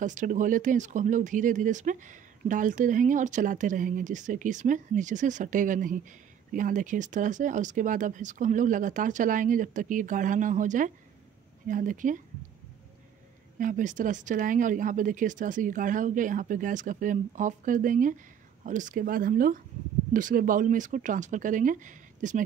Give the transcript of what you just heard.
Custard घोले थे इसको हम लोग धीरे धीरे इसमें डालते रहेंगे और चलाते रहेंगे, जिससे कि इसमें नीचे से सटेगा नहीं। यहाँ देखिए इस तरह से। और उसके बाद अब इसको हम लोग लगातार चलाएंगे जब तक ये गाढ़ा ना हो जाए। यहाँ देखिए, यहाँ पे इस तरह से चलाएंगे और यहाँ पे देखिए इस तरह से ये गाढ़ा हो गया। यहाँ पे गैस का फ्लेम ऑफ कर देंगे और उसके बाद हम लोग दूसरे बाउल में इसको ट्रांसफ़र करेंगे, जिसमें।